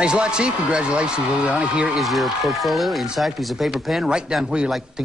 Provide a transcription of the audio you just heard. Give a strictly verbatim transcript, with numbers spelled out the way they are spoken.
Thanks a lot, Chief. Congratulations, Liliana. Here is your portfolio. Inside, piece of paper, pen. Write down where you like to